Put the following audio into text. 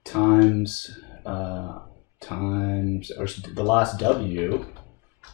Times, or the last W.